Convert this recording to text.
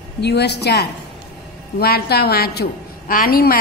દિવસ 4. વાર્તા વાંચો. આની.